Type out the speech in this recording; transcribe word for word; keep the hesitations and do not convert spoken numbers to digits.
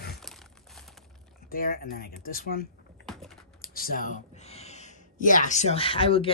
There, and then I got this one. So, yeah, so I will get.